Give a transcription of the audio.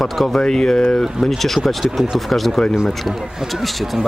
Spadkowej. Będziecie szukać tych punktów w każdym kolejnym meczu. Oczywiście, tym